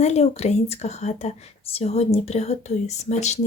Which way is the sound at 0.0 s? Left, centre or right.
Left.